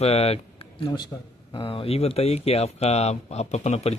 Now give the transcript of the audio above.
नमस्कार। ये बताइए कि आप अपना परिचय।